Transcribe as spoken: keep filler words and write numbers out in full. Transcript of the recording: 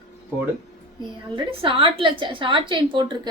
போடு. Already ஷார்ட்ல short chain போட்டிருக்க.